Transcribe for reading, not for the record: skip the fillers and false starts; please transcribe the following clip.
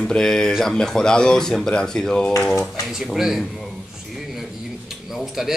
Siempre han mejorado, siempre han sido. Ahí siempre, sí, y me gustaría.